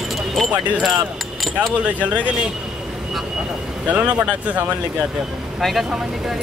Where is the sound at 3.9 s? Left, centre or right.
Right.